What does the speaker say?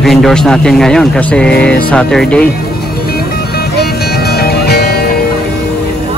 Vendors natin ngayon kasi Saturday.